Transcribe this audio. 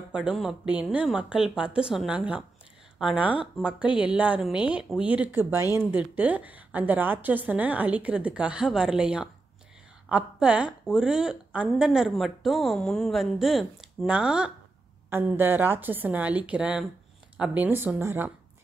படும் அப்படின்னு மக்கள் பார்த்து சொன்னாங்களாம். ஆனால் மக்கள் எல்லாருமே உயிருக்கு பயந்துட்டு அந்த ராட்சசனை அழிக்கிறதுக்காக வரலையாம். அப்போ ஒரு அந்தணர் மட்டும் முன் வந்து நான் அந்த ராட்சசனை அழிக்கிறேன் அப்படின்னு சொன்னாராம்.